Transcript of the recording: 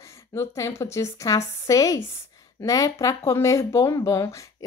No tempo de escassez, né, para comer bombom.